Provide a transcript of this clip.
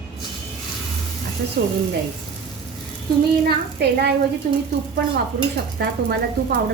असं सोडून द्यायचं. तुम्ही ना तेलाऐवजी तुम्ही तूप पण वापरू शकता. तुम्हाला तूप आवडत.